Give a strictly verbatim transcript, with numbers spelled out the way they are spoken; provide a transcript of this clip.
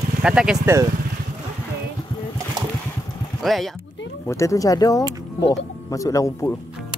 Kata caster. Okey. Boleh ya. Water tu macam ada. Boh, masuk dalam rumput tu.